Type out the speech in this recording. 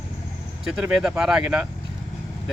చతుర్వేద పారాయణ.